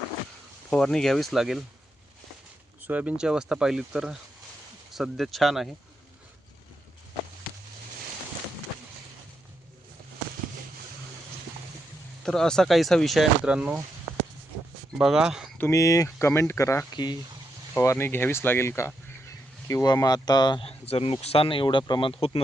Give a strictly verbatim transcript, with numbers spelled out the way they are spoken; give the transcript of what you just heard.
फवारणी घ्यावीच लागेल. सोयाबीनची अवस्था पाहिली तर सध्या छान आहे. तर असा काहीसा विषय आहे मित्रांनो. बघा, तुम्ही कमेंट करा की फवारणी घ्यावीच लागेल का, किंवा मग आता जर नुकसान एवढ्या प्रमाणात होत.